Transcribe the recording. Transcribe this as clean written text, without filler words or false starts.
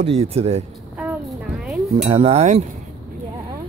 Old are you today? 9. 9? Yeah.